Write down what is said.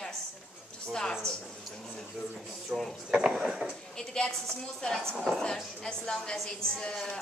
To start. Very strong. It gets smoother and smoother as long as it's